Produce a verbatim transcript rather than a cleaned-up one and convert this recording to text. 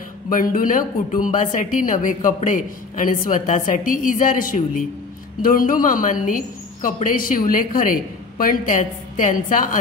बंडूनं कुटुंबासाठी नवे कपडे आणि स्वतःसाठी इजार शिवली. धोंडू मामांनी कपडे शिवले खरे, पण त्यांचा.